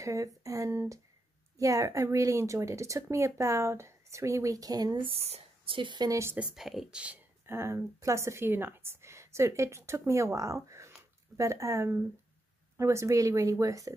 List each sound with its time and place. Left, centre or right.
0.0 s a woman's voice: right
5.7 s speech: right
6.0 s a woman's voice: right
6.5 s speech: centre
7.4 s a woman's voice: right